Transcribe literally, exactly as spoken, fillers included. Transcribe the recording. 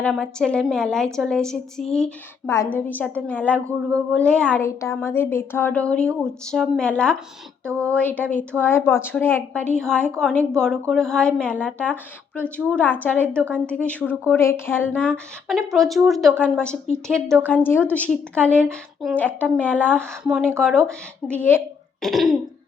আর আমার ছেলে মেলায় চলে এসেছি বান্ধবীর সাথে মেলা ঘুরবো বলে। আর এটা আমাদের বেথুয়াডহরি উৎসব মেলা। তো এটা বেথুয়ায় বছরে একবারই হয়, অনেক বড় করে হয় মেলাটা। প্রচুর আচারের দোকান থেকে শুরু করে খেলনা, মানে প্রচুর দোকান বসে, পিঠের দোকান, যেহেতু শীতকালের একটা মেলা মনে করো দিয়ে।